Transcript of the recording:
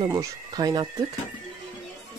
Ihlamur kaynattık.